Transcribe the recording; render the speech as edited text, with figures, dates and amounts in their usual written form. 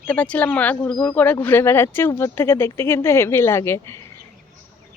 দেখতে পাচ্ছিলাম মা ঘুরঘুর করে ঘুরে বেড়াচ্ছে, উপর থেকে দেখতে কিন্তু হেভি লাগে।